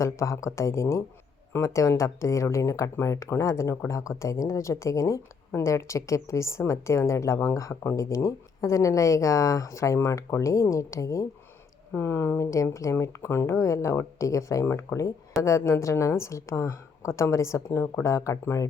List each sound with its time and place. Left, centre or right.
0.0 s a woman's voice: left
11.9 s a woman's voice: left